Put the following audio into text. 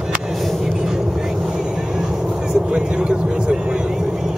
Ese puente, yo me quiero subir a ese puente.